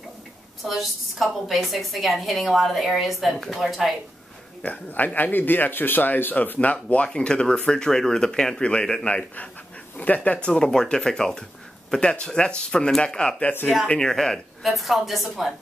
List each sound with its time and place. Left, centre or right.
0.7 s a woman's voice: centre
4.6 s speech: left
7.1 s speech: centre
9.1 s speech: left
13.4 s speech: left
13.8 s speech: centre
14.6 s a woman's voice: centre